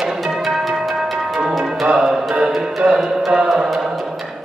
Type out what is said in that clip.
توں قادر کرتا۔